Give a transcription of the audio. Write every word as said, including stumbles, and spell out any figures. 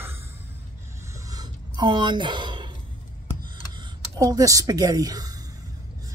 On all this spaghetti.